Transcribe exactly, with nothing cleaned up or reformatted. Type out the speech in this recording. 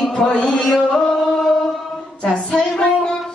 싶어요. 자, 살고.